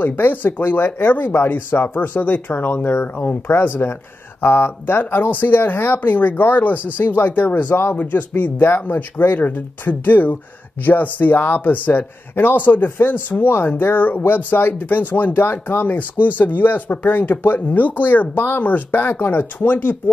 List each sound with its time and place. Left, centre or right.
0.0 s speech: left